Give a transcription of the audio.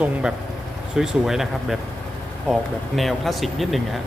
รงแบบสวยๆนะครับ แบบ ออกแบบแนวคลาสสิกนิดหนึ่งฮะ